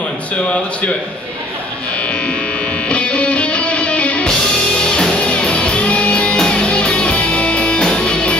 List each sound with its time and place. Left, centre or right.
2.0 s electric shaver: left
2.9 s music: left